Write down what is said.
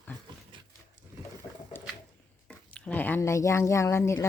หลายอันหลายอย่าง อย่างละนิดละ